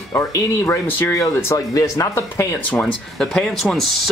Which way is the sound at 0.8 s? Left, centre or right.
Left.